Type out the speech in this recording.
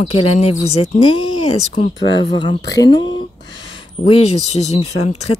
En quelle année vous êtes née? Est-ce qu'on peut avoir un prénom? Oui, je suis une femme très